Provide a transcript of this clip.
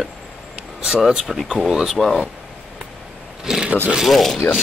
So that's pretty cool as well. Does it roll? Yes,